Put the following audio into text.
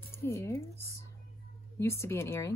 Here's, used to be an earring.